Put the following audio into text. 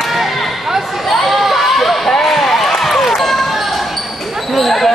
Good pass.